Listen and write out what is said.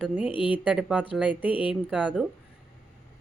ఈ ఇత్తడి పాత్రలు అయితే ఏం కాదు.